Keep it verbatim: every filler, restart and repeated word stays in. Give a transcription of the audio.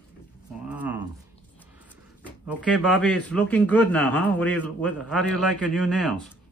Wow. Okay, Bobby, it's looking good now, huh? What do you, what, how do you like your new nails?